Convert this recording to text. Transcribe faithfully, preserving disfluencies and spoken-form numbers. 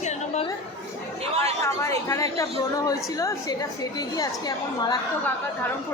এরকমভাবে। আবার এখানে একটা ব্রণ হয়েছিল, সেটা ফেটে গিয়ে আজকে এমন মারাত্মক আকার ধারণ।